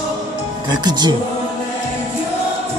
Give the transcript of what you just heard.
外国人。